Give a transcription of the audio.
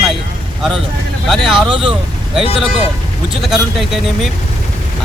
ఉన్నాయి ఆ రోజు. కానీ ఆ రోజు రైతులకు ఉచిత కరెంట్ అయితేనేమి,